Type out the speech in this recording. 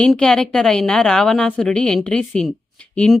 Main character అయిన రావణాసురుడి entry scene.